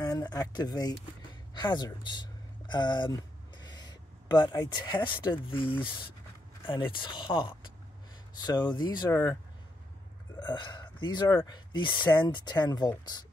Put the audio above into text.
Activate hazards. But I tested these and it's hot. So these send 10 volts.